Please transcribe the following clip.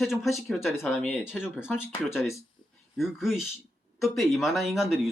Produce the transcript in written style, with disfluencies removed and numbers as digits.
체중 80kg짜리 사람이 체중 130kg짜리 떡대 이만한 인간들이.